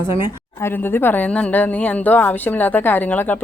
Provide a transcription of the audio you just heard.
സമയം അരുന്ധതി പറയുന്നുണ്ട്, നീ എന്തോ ആവശ്യമില്ലാത്ത കാര്യങ്ങളൊക്കെ.